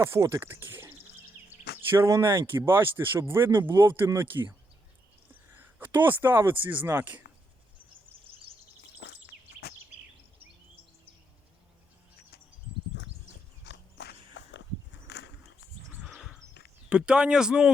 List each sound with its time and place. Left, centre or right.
0.0 s speech: right
5.5 s speech: right
16.0 s wild animals: centre
16.9 s speech: centre